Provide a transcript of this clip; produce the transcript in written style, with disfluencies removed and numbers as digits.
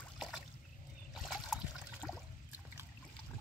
(no speech)